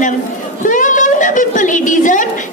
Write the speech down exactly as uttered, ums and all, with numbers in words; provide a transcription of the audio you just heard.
Who among the people he deserved?